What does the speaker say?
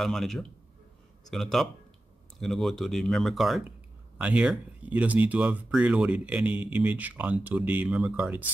Manager. It's gonna tap. You're gonna go to the memory card, and here you just need to have preloaded any image onto the memory card.